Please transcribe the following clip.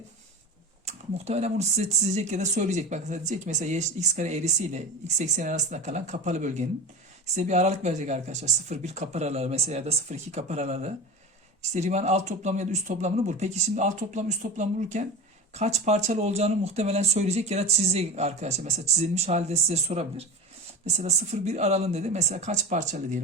Muhtemelen bunu size çizecek ya da söyleyecek. Bak mesela diyecek ki mesela y x kare eğrisi ile x ekseni arasında kalan kapalı bölgenin size bir aralık verecek arkadaşlar. 0,1 kapalı aralığı mesela ya da 0,2 kapalı aralığı. İşte Riemann alt toplamı ya da üst toplamını bul. Peki şimdi alt toplam üst toplam bulurken kaç parçalı olacağını muhtemelen söyleyecek ya da çizecek arkadaşlar. Mesela çizilmiş halde size sorabilir. Mesela 0,1 aralığın dedi. Mesela kaç parçalı diyelim.